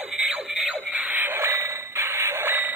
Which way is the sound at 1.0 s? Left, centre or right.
Right.